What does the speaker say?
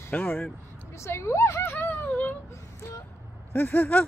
All right. I'm just like, wow!